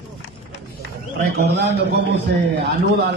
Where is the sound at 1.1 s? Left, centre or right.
Right.